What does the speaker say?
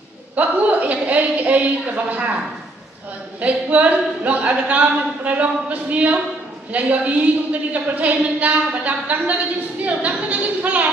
Kohnguh ïa kaei kaei kaba bha. Leit khun, long adkar na ki paralok kiba sniew. Phi la ïohi kum kane ka pyrthei mynta kaba dap tang da ka jingsniew, tang da ka jingphylla,